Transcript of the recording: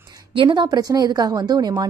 என்னதான் பிரச்சனை, எதுக்காக வந்து உன்னை